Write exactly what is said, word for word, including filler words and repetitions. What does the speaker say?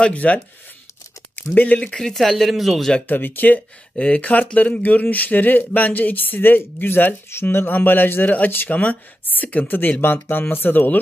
Güzel. Belirli kriterlerimiz olacak tabii ki. E, kartların görünüşleri bence ikisi de güzel. Şunların ambalajları açık ama sıkıntı değil. Bantlanmasa da olur.